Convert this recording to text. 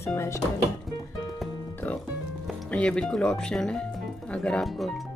Mash करना है। तो ये बिल्कुल ऑप्शनल है, अगर आपको।